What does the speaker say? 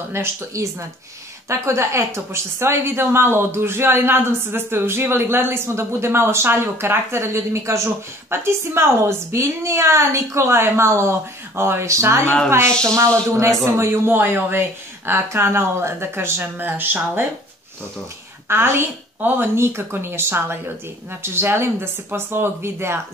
Nešto iznad. Tako da, eto, pošto se ovaj video malo odužio, ali nadam se da ste uživali, gledali smo da bude malo šaljivog karaktera, ljudi mi kažu, pa ti si malo ozbiljnija, Nikola je malo šaljiv, pa eto, malo da unesemo i u moj kanal, da kažem, šale. To. Ali ovo nikako nije šala, ljudi. Znači, želim da se posle ovog videa